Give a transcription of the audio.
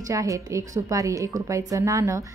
आहेत, एक सुपारी, 1 रुपयाचं नाणं.